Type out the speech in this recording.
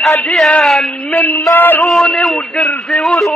أديان من ماروني ودرزي.